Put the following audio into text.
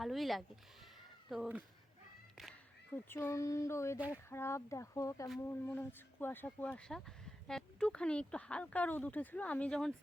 ভালোই লাগে। তো প্রচণ্ড ওয়েদার খারাপ, দেখো কেমন মনে হচ্ছে কুয়াশা কুয়াশা। একটুখানি একটু হালকা রোদ উঠেছিল, আমি যখন।